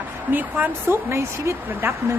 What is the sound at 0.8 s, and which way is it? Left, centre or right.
Speech, right.